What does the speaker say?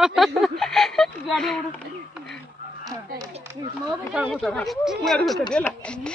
ମୁଁ ଆଡୁ ଘୋଷାଡ଼ି ହେଲା।